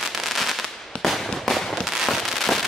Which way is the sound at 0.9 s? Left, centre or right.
Left.